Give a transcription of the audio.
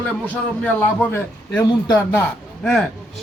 মোশাররফ মিয়া লাভ হবে এমনটা না। হ্যাঁ।